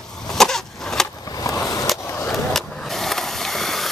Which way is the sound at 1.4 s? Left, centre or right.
Left.